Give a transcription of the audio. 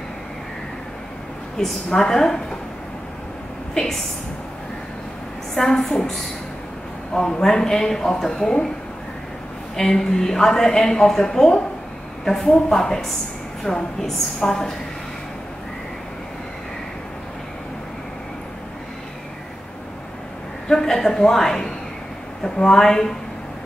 His mother fixed some foods on one end of the pole, and the other end of the pole, the four puppets from his father. Look at the boy. The boy.